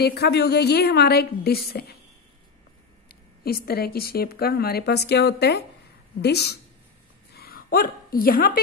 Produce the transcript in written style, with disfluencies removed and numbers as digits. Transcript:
देखा भी होगा, ये हमारा एक डिश है, इस तरह की शेप का हमारे पास क्या होता है, डिश। और यहाँ पे।